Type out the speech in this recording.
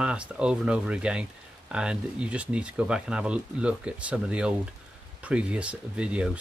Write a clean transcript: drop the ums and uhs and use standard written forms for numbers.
Asked over and over again, and you just need to go back and have a look at some of the old previous videos.